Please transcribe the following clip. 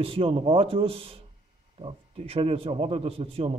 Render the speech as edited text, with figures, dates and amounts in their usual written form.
Ist hier ein Radius. Ich hätte jetzt erwartet, dass jetzt hier ein